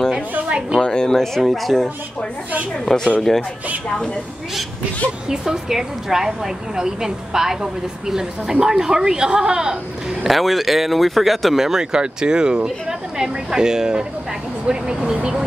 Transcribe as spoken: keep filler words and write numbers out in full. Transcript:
And so like we Martin, nice to meet you. right around the corner from here. What's up, gang? Like down this street. He's so scared to drive, like, you know, even five over the speed limit. So I was like, Martin, hurry up! And we and we forgot the memory card too. We forgot the memory card. Yeah. We had to go back and he wouldn't make an illegal.